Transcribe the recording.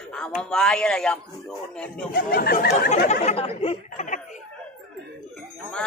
அவன் வாயில என் புழு நெஞ்சு. அம்மா.